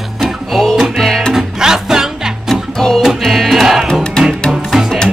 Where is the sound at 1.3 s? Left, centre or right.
Centre.